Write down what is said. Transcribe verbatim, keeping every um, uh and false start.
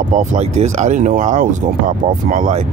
Off like this. I didn't know how I was gonna pop off in my life.